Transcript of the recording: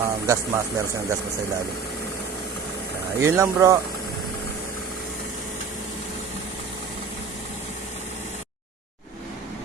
Gas mask, meron silang gas mask sa ilalim. Yun lang, bro.